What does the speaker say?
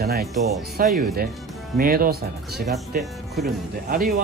ゃないと左右で明度差が違ってくるので、あるいは。